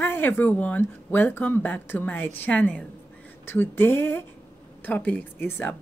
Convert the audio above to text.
Hi everyone, welcome back to my channel. Today topic is